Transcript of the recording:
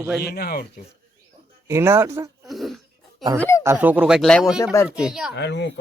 એ ના આવડતું. એ ના આવડતું? આ છોકરો કઈક લાવ્યો છે બહારથી. હાલ હું.